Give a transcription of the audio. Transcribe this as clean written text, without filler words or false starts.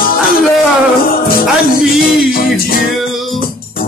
I love, I need you.